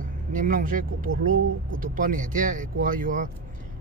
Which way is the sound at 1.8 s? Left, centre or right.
Right.